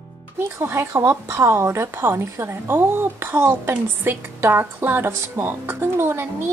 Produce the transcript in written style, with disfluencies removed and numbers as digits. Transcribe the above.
นี่เขาให้คำว่า pall ด้วย pall นี่คืออะไร โอ้ pall เป็น thick dark cloud of smoke เพิ่งรู้นะนี่